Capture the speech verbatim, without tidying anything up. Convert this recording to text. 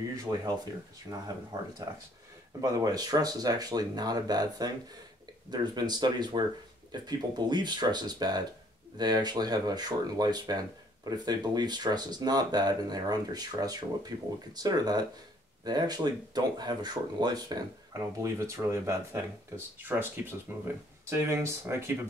You're usually healthier because you're not having heart attacks. And by the way, stress is actually not a bad thing. There's been studies where if people believe stress is bad, they actually have a shortened lifespan. But if they believe stress is not bad and they are under stress, or what people would consider that, they actually don't have a shortened lifespan. I don't believe it's really a bad thing because stress keeps us moving. Savings, I keep a